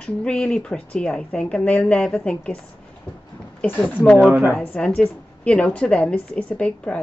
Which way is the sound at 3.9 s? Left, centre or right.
Left.